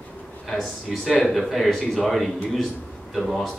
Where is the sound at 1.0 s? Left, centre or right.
Centre.